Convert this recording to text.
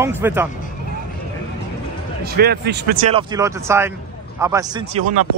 Twittern. Ich will jetzt nicht speziell auf die Leute zeigen, aber es sind hier 100 Pro.